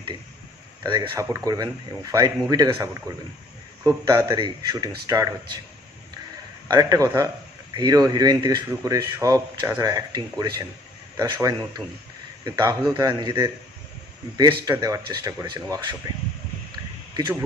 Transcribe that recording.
তাদেরকে সাপোর্ট করবেন এবং ফাইট মুভিটাকে সাপোর্ট করবেন। খুব তাড়াতাড়ি শুটিং স্টার্ট হচ্ছে। আরেকটা কথা, হিরো হিরোইন থেকে শুরু করে সব যারা যারা অ্যাক্টিং করেছেন তারা সবাই নতুন, কিন্তু তাহলেও তারা নিজেদের বেস্টটা দেওয়ার চেষ্টা করেছেন ওয়ার্কশপে। কিছু।